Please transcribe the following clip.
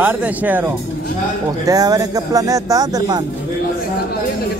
Tarde, chero. Usted a ver en qué planeta anda, hermano.